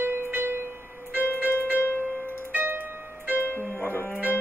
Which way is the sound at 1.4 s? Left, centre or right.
Left.